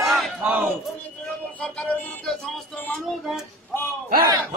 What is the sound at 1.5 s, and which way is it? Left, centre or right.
Music, centre.